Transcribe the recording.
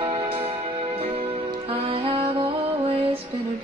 I have always been a